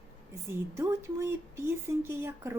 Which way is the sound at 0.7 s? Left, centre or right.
Centre.